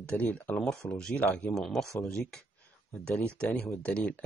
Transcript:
الدليل المورفولوجي l'argument morphologique، والدليل الثاني هو الدليل.